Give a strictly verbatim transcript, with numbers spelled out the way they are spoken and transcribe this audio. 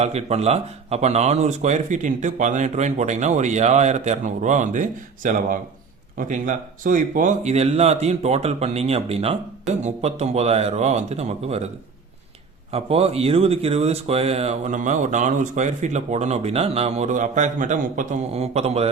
Calculate பண்ணலாம். அப்போ நானூறு square feet into பதினெட்டு ரூபாய்ன்னு போட்டிங்கன்னா ஒரு ஏழாயிரத்தி இரநூறுவா வந்து செலவாகும். ஓகேங்களா? ஸோ இப்போது இது எல்லாத்தையும் டோட்டல் பண்ணீங்க அப்படின்னா முப்பத்தொம்போதாயிரம் ரூபா வந்து நமக்கு வருது. அப்போது இருபதுக்கு இருபது ஸ்கொயர் நம்ம ஒரு நானூறு ஸ்கொயர் ஃபீட்டில் போடணும் அப்படின்னா நாம் ஒரு அப்ராக்சிமேட்டாக முப்பத்தொ முப்பத்தொம்பதாயிரம்.